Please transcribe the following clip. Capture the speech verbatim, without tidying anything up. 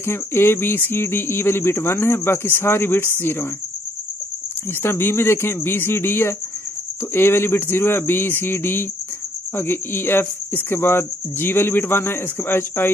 देखें A B C D E वाली bit one है, बाकी सारी बिट्स जीरो हैं। इस तरह बी में देखें B C D है तो ए वाली बिट जीरो है, B C D आगे ई एफ, इसके बाद जी वाली बिट वन है, इसके बाद एच I.